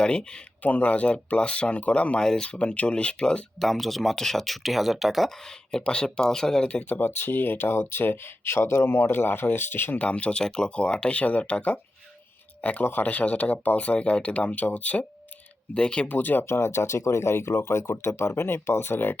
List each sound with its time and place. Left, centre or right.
0.0 s speech: centre
0.6 s speech: left
3.6 s speech: centre
6.7 s speech: left
10.0 s speech: left
12.8 s speech: left
15.7 s speech: centre
16.0 s speech: left